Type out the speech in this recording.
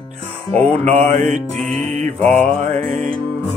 O night divine.